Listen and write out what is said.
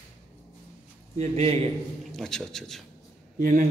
ये देग है। अच्छा अच्छा अच्छा। ये।